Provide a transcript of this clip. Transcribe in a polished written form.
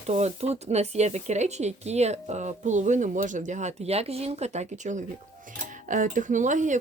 То тут у нас є такі речі, які половину може вдягати як жінка, так і чоловік. Технологія.